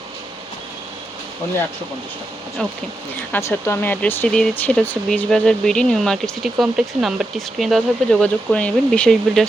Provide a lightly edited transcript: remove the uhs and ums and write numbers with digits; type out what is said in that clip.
Only 150 টাকা। ওকে, আচ্ছা, তো আমি অ্যাড্রেসটি দিয়ে দিচ্ছি। এটা হচ্ছে বিচ বাজার BD, new market city কমপ্লেক্সের। নাম্বারটি স্ক্রিনে দেওয়া থাকবে, যোগাযোগ করে নেবেন। বিশেষ বিল্ডার্স।